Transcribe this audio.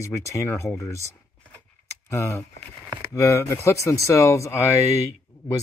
Retainer holders. The clips themselves, I was